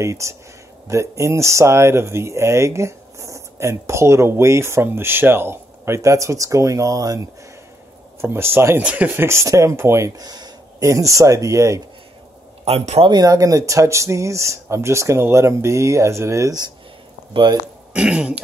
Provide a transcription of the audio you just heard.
The inside of the egg and pull it away from the shell, right? That's what's going on from a scientific standpoint inside the egg. I'm probably not going to touch these. I'm just going to let them be as it is. But